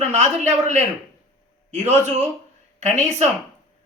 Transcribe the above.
నాదులు ఎవరు లేరు. ఈరోజు కనీసం